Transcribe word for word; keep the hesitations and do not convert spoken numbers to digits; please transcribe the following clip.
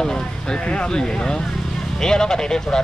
财富自由了。鱼仔拢家己拎出来。